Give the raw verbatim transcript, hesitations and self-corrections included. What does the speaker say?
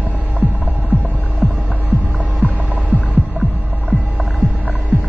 (no speech)